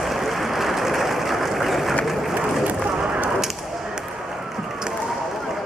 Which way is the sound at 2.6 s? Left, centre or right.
Right.